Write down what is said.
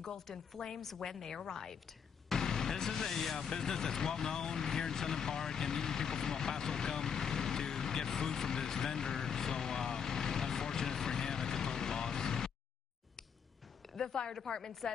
Engulfed in flames when they arrived. This is a business that's well known here in Sunland Park, and even people from El Paso come to get food from this vendor. So unfortunate for him, it's a total loss. The fire department says